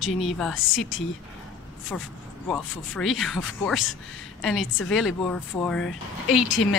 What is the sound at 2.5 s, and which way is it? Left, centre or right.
A woman's voice, centre.